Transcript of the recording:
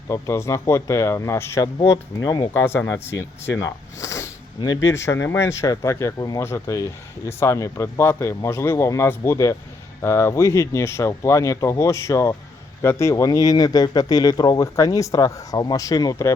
Тобто знаходьте наш чат-бот, в ньому указана ціна. Не більше, не менше, так як ви можете і самі придбати. Можливо, в нас буде вигідніше в плані того, що він іде в 5-літрових каністрах, а в машину треба.